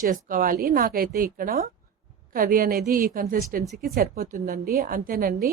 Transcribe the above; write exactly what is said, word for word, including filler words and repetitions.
చేసుకోవాలి. నాకైతే ఇక్కడ కర్రీ అనేది ఈ కన్సిస్టెన్సీకి సరిపోతుందండి. అంతేనండి.